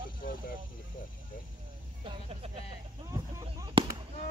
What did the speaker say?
To throw back to the catch, okay?